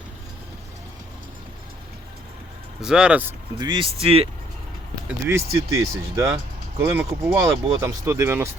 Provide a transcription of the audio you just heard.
Зараз 200 тисяч, да? Коли ми купували, було там 190.